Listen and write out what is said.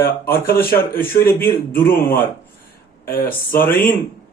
Arkadaşlar, şöyle bir durum var. Sarayın